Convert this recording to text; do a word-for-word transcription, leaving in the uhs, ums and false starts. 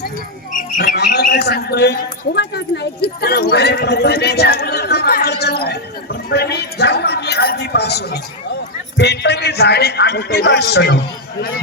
तर मामा काय सांगतोय? अरे, प्रथमेच्या अगोदरचा मामा जन्म आहे. प्रथमी जाऊ आम्ही आधीपासून, पेटके झाडे अंतिम.